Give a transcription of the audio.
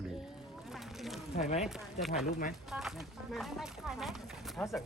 ถ่ายไหม จะถ่ายรูปไหม ถ่ายไหม ถ้าสัก